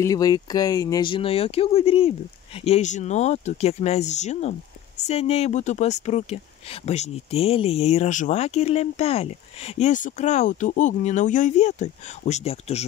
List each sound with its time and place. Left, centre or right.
0.0 s speech: centre